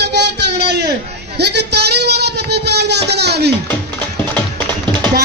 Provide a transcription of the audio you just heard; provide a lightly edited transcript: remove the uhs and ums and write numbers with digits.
बहुत तगड़ा ये। इक ताड़ी मारो पप्पू पहलवान दे नां दी।